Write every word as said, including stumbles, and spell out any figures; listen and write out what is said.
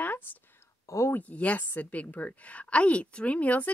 Asked. Oh, yes, said Big Bird. I eat three meals a